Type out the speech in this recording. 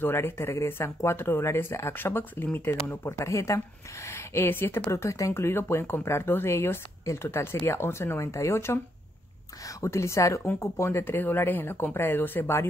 Dólares te regresan $4 de Extra Bucks, límite de uno por tarjeta. Si este producto está incluido, pueden comprar dos de ellos. El total sería $11.98. Utilizar un cupón de $3 en la compra de 12 Body.